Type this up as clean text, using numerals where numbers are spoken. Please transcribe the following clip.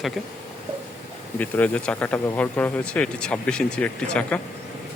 থাকে। ভিতরে যে চাকাটা ব্যবহার করা হয়েছে এটি 26 ইঞ্চি একটি চাকা।